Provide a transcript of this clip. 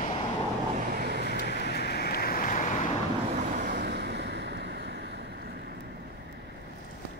(no speech)